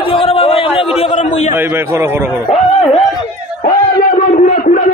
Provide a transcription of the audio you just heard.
ভাই, ভাই, করো, করো, করো।